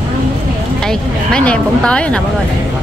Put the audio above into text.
Đây, mấy anh em cũng tới nè mọi người.